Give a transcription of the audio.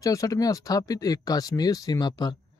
में स्थापित एक कश्मीर सीमा पर।